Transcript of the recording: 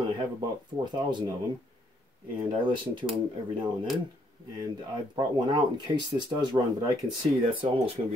I have about 4,000 of them, and I listen to them every now and then. And I brought one out in case this does run, but I can see that's almost going to be